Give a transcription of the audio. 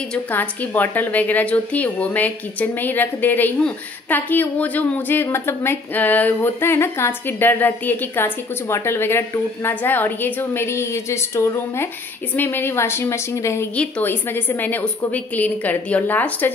जो कांच की बॉटल वगैरह जो थी वो मैं किचन में ही रख दे रही हूँ, ताकि वो जो मुझे मतलब मैं होता है ना कांच की डर रहती है कि कांच की कुछ बॉटल वगैरह टूट ना जाए। और ये जो मेरी ये जो स्टोर रूम है इसमें मेरी वॉशिंग मशीन रहेगी, तो इस वजह से मैंने उसको भी क्लीन कर दी। और लास्ट।